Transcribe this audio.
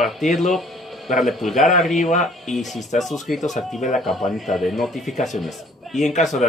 Compartirlo, darle pulgar arriba y si estás suscrito, active la campanita de notificaciones. Y en caso de